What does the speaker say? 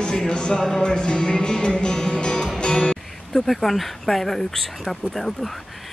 Tubecon päivä 1 taputeltu.